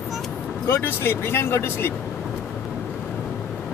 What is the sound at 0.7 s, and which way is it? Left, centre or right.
Speech, left.